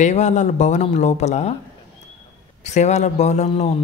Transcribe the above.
సేవాలాల్ భవనం లోపల సేవాలాల్ భవనంలో.